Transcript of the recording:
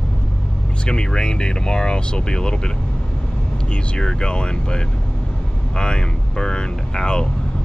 It's gonna be rain day tomorrow, so it'll be a little bit easier going, but I am burned out.